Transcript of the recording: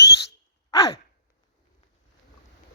Ay.